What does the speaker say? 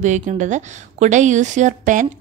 ഉപയോഗിക്കേണ്ടത്. Could I use your pen?